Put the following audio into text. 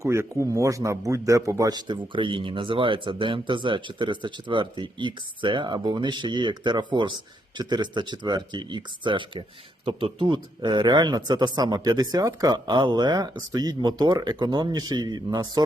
Яку можна будь-де побачити в Україні. Називається DMTZ 404 XC, або вони ще є як TerraForce 404 XC-шки. Тобто тут реально це та сама 50-ка, але стоїть мотор економніший на